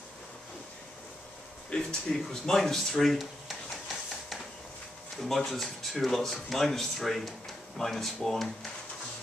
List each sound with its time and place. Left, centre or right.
1.7 s speech: centre
2.2 s speech: centre
5.2 s speech: centre